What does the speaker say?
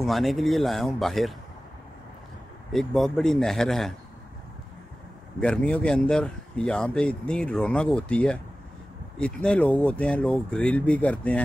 घुमाने के लिए लाया हूँ बाहर। एक बहुत बड़ी नहर है। गर्मियों के अंदर यहाँ पे इतनी रौनक होती है, इतने लोग होते हैं, लोग ग्रिल भी करते हैं।